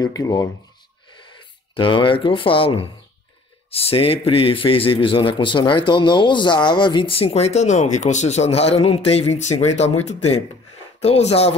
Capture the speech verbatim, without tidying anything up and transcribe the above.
Mil quilômetros. Então é o que eu falo. Sempre fez revisão na concessionária, então não usava vinte e cinquenta não, porque concessionária não tem vinte e cinquenta há muito tempo. Então usava.